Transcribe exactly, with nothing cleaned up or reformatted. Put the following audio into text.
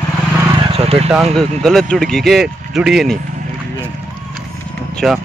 अच्छा, फिर टांग गलत जुड़ गई के जुड़ी है नहीं? अच्छा।